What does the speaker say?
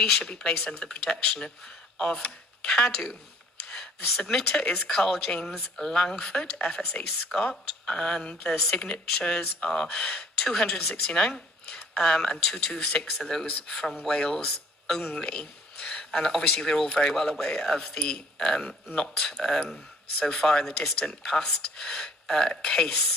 Should be placed under the protection of Cadw. The submitter is Carl James Langford, FSA Scott, and the signatures are 269 and 226 of those from Wales only. And obviously we're all very well aware of the not so far in the distant past case.